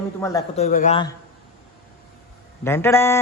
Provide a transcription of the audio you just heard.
मी तुम्हाला दाखवतोय बघा.